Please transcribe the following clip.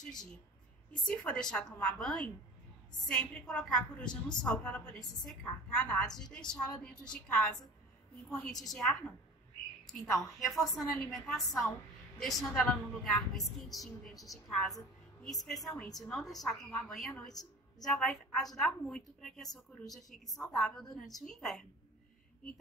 O dia. E se for deixar tomar banho, sempre colocar a coruja no sol para ela poder se secar, tá? Nada de deixá-la dentro de casa em corrente de ar, não. Então, reforçando a alimentação, deixando ela num lugar mais quentinho dentro de casa e especialmente não deixar tomar banho à noite, já vai ajudar muito para que a sua coruja fique saudável durante o inverno.